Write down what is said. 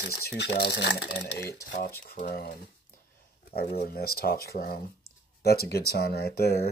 This is 2008 Topps Chrome. I really miss Topps Chrome. That's a good sign right there.